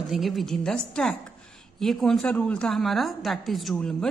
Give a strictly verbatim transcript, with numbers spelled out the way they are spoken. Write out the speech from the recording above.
देंगे with in the stack. ये कौन सा रूल था हमारा, that is rule number.